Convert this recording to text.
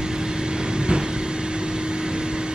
(no speech)